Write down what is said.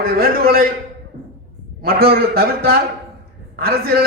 வேண்டுகோளை மற்றவர்கள் தவிர்த்தால் அரசியல்.